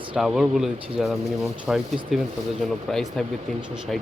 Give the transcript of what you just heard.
আবার বলে দিচ্ছি, যারা মিনিমাম 6 পিস দেবেন তাদের জন্য প্রাইস থাকবে 360।